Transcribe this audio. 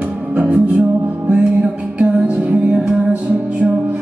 아프죠? 왜 이렇게까지 해야 하나 싶죠.